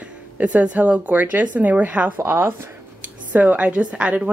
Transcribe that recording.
It says hello gorgeous, and they were half off. So I just added one.